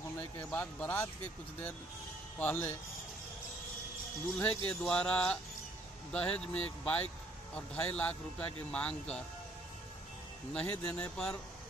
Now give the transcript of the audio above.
होने के बाद बारात के कुछ देर पहले दूल्हे के द्वारा दहेज में एक बाइक और 2.5 लाख रुपया की मांग कर नहीं देने पर।